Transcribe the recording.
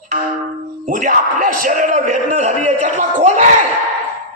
उद्या आपल्या शरीराला वेदना झाली, याच्यातला कोण आहे?